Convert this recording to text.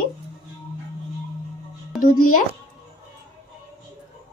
दूध लिया है।